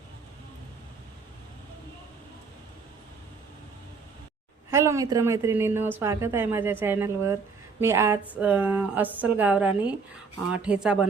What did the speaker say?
Hello मित्रमैत्रिणींनो, स्वागत आहे माझ्या चॅनलवर. मी आज अस्सल गावरानी ठेचा.